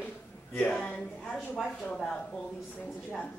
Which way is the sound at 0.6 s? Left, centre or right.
Centre.